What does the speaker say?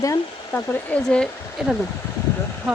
দেন, তারপরে এই যে এটা দেন। হ্যাঁ।